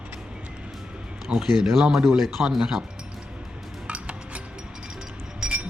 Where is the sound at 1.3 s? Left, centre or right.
Centre.